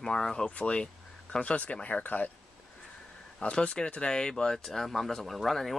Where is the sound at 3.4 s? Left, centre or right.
Left.